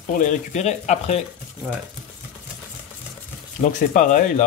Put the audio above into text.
Pour les récupérer après. Ouais. Donc c'est pareil, là.